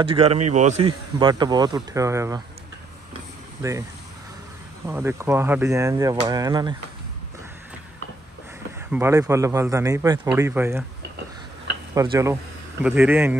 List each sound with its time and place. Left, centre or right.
0.0 s speech: right
4.8 s speech: centre
8.9 s speech: centre
11.9 s speech: centre